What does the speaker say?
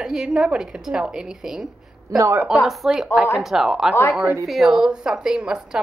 Nobody can tell anything. No, honestly, I can tell. I can already feel something. My stomach.